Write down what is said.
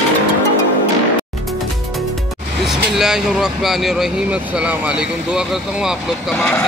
बिस्मिल्लाहिर्रहमानिर्रहीम। अस्सलाम वालेकुम। दुआ करता हूँ आप लोग तमाम।